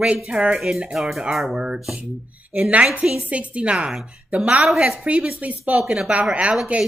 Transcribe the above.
Raped her in, or the R word, shoot, in 1969. The model has previously spoken about her allegations.